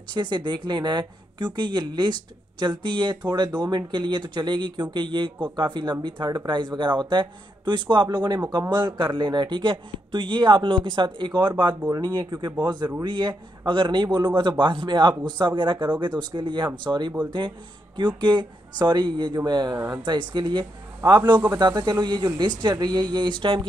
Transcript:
अच्छे से देख लेना है, क्योंकि ये लिस्ट चलती है थोड़े 2 मिनट के लिए तो चलेगी, क्योंकि ये काफ़ी लंबी थर्ड प्राइज़ वगैरह होता है, तो इसको आप लोगों ने मुकम्मल कर लेना है, ठीक है। तो ये आप लोगों के साथ एक और बात बोलनी है क्योंकि बहुत ज़रूरी है, अगर नहीं बोलूँगा तो बाद में आप गुस्सा वगैरह करोगे, तो उसके लिए हम सॉरी बोलते हैं, क्योंकि सॉरी ये जो मैं हंसा इसके लिए आप लोगों को बताता चलो, ये जो लिस्ट चल रही है ये इस टाइम की।